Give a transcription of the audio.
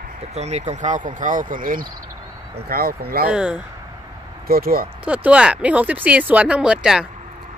แต่ก็มีของเขาของเขาคนอื่น ของเขาของเรา เออ ทั่วทั่ว ทั่วทั่วมี64สวนทั้งหมดจ้ะ